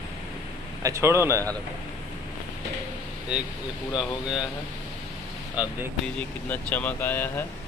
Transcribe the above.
छोड़ो ना यार, एक ये पूरा हो गया है। आप देख लीजिए कितना चमक आया है।